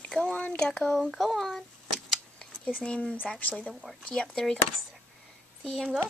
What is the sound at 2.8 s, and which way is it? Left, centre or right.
Speech, left.